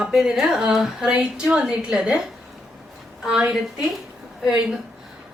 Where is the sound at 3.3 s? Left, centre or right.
Centre.